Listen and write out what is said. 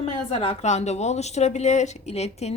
Yazarak randevu oluşturabilir. İlettiğiniz